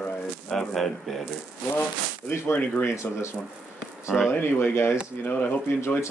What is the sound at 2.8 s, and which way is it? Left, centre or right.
Speech, left.